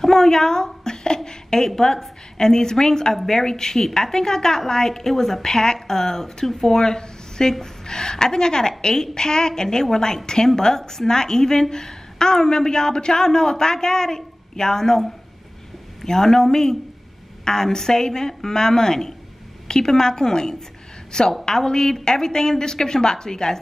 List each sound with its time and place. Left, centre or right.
0.0 s speech: centre
0.8 s a sound: left
1.8 s a woman's voice: centre